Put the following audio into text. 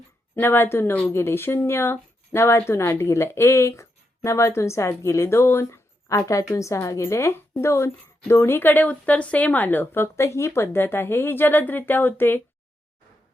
नवातून 9 गेले 0, नवातून 8 गेले 1, नवातून 7 गेले 2, आठातून 6 गेले 2. दोन्हीकडे उत्तर सेम आलं, फक्त ही पद्धत आहे ही जलदरित्या होते.